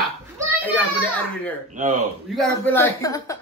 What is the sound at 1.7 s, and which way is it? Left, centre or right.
Speech, right.